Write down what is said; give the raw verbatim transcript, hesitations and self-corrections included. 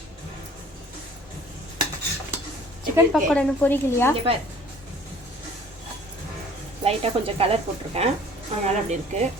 Chicken pakoda இன்னும் பொரிக்கலையா? இங்கே பார், லைட்டாக கொஞ்சம் கலர் போட்டிருக்கேன், அதனால் அப்படி இருக்குது.